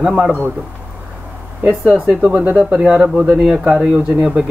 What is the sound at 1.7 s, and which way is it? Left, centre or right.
Speech, centre.